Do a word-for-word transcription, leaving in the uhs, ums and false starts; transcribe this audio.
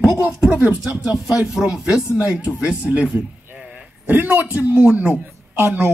Book of Proverbs chapter five from verse nine to verse eleven rinoti munhu ano.